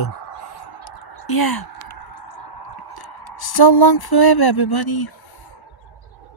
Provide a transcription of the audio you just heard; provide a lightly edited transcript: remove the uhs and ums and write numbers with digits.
Yeah. So long forever, everybody.